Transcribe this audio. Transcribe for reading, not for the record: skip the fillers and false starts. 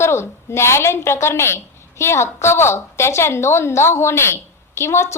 करून न्यायालयीन प्रकरणे ही हक्क व त्याच्या नोंद न होणे किंवा.